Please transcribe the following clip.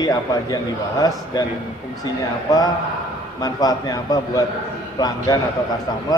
Apa aja yang dibahas dan fungsinya apa, manfaatnya apa buat pelanggan atau customer.